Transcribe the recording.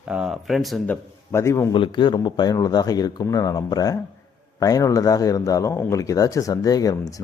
Friends, இந்த பதிவு உங்களுக்கு ரொம்ப பயனுள்ளதாக இருக்கும்னு நான் நம்புகிறேன். பயனுள்ளதாக இருந்தாலும் உங்களுக்கு ஏதாச்சும் சந்தேகம் இருந்துச்சுன்னா.